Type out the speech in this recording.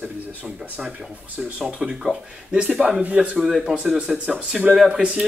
Stabilisation du bassin et puis renforcer le centre du corps. N'hésitez pas à me dire ce que vous avez pensé de cette séance. Si vous l'avez appréciée,